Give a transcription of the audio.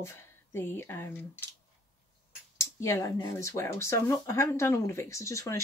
The yellow now as well. So I haven't done all of it because I just want to